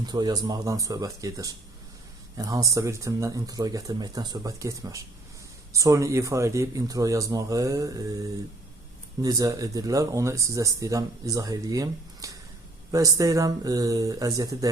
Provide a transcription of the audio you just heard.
Intro yazmaqdan söhbət gedir. Yəni hansısa bir ritmdən intro gətirməkdən söhbət getmir. Solini ifa edib intro yazmağı necə edirlər, onu sizə istəyirəm izah eləyim. Və istəyirəm əziyyəti.